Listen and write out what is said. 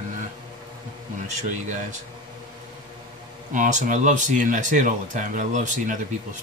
And I want to show you guys. Awesome. I love seeing, I say it all the time, but I love seeing other people's